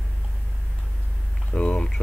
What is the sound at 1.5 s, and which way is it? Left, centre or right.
Speech, left.